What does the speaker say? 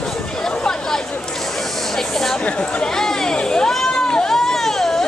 The front lights are shaking up.